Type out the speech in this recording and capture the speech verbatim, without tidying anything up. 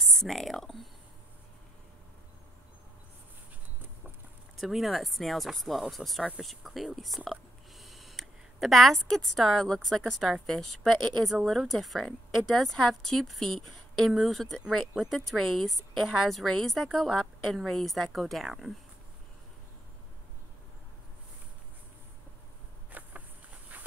Snail. So we know that snails are slow, so starfish are clearly slow. The basket star looks like a starfish, but it is a little different. It does have tube feet. It moves with, with its rays. It has rays that go up and rays that go down.